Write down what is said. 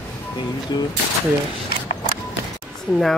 Can you do it? Yeah. So now.